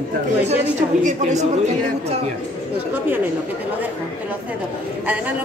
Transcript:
Pues ya dicho porque por eso, porque le gusta. Pues cópiale lo que te lo dejo, te lo cedo. Además, lo